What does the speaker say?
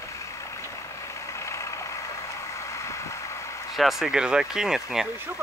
Сейчас Игорь закинет мне.